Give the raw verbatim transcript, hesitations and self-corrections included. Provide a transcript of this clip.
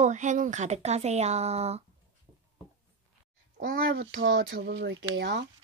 행운 가득하세요. 꽁알부터 접어볼게요.